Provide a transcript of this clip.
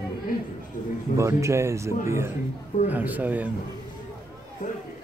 Borgese beer ar saviem.